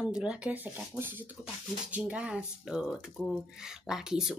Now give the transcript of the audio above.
Alhamdulillah guys, aku wis tuku tabung sejingkas. Lho, tuku lagi isuk.